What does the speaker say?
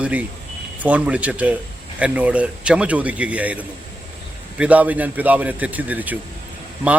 Phone വിളിച്ചിട്ട് എന്നോട് ക്ഷമ ചോദിക്കുകയായിരുന്നു. പിതാവ്, ഞാൻ പിതാവിനെ തെറ്റിദ്ധരിച്ചു.